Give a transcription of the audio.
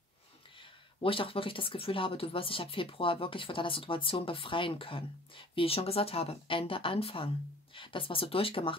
Wo ich auch wirklich das Gefühl habe, du wirst dich ab Februar wirklich von deiner Situation befreien können. Wie ich schon gesagt habe, Ende, Anfang. Das, was du durchgemacht